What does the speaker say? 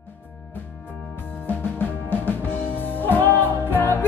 Ho.